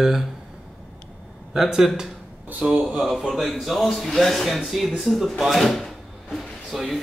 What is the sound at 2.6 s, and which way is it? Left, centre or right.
Speech, right.